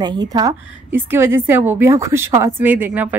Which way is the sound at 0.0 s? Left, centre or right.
Centre.